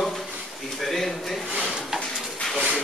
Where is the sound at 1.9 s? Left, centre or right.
Centre.